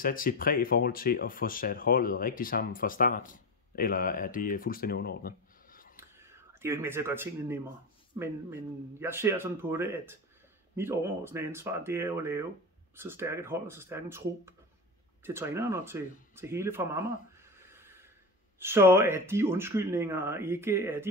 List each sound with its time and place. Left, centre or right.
0.0 s speech: left
5.9 s a sound: centre
8.1 s speech: centre